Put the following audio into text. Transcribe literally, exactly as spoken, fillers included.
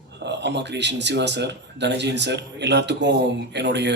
அம்மா creation Siva sir, Dhananjayan sir, எல்லாத்துக்கும் என்னுடைய.